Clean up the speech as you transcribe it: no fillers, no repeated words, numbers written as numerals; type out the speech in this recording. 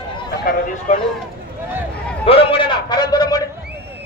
కర్ర తీసుకోండి. దూరం పోండి, కర్ర దూరం పోండి.